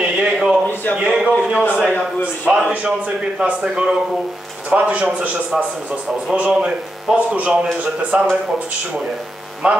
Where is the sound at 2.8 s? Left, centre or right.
Right.